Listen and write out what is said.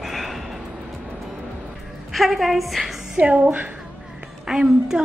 Hi guys, so I am done.